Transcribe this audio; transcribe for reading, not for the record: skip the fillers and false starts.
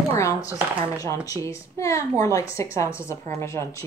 4 ounces of Parmesan cheese. More like 6 ounces of Parmesan cheese.